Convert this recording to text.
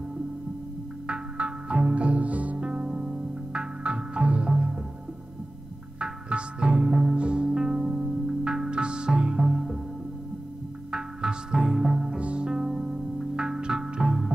Fingers are curling. There's things to see. There's things to do.